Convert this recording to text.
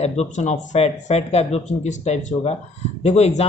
Absorption of fat, fat का absorption किस type से होगा? देखो एग्जाम।